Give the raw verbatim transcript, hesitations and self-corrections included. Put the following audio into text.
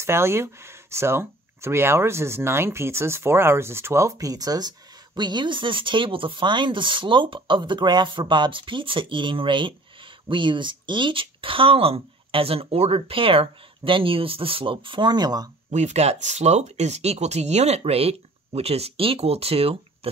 Value. So three hours is nine pizzas, four hours is twelve pizzas. We use this table to find the slope of the graph for Bob's pizza eating rate. We use each column as an ordered pair, then use the slope formula. We've got slope is equal to unit rate, which is equal to the